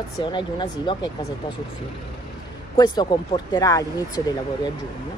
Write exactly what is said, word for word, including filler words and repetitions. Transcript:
Di un asilo che è Casetta sul Fiume. Questo comporterà l'inizio dei lavori a giugno.